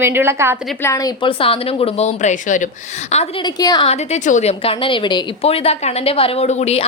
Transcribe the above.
വേണ്ടിയുള്ള കാത്തിരിപ്പിലാണ് ഇപ്പോൾ സാന്ത്വനം കുടുംബവും പ്രേക്ഷകരും. അതിനിടയ്ക്ക് ആദ്യത്തെ ചോദ്യം, കണ്ണൻ എവിടെ? ഇപ്പോഴിതാ കണ്ണന്റെ വരവോടുകൂടി.